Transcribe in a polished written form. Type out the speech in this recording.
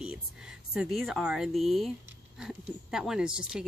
Beads. So these are the, that one is just taking